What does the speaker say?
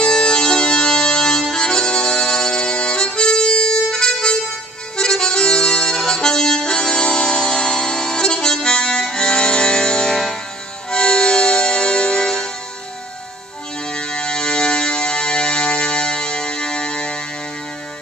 (no speech)